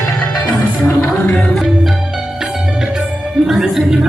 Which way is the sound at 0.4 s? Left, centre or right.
Left.